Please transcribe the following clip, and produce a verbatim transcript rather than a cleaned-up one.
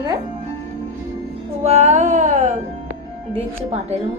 না? ওয়াও, দেখছো পাটা এরকম।